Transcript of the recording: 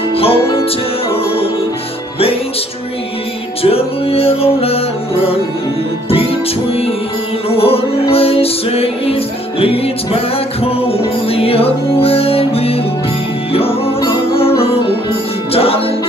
Hometown, Main Street, double yellow line running between. One way safe leads back home, the other way we'll be on our own. Darling.